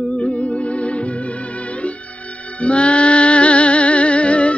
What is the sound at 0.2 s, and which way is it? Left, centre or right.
Music, left.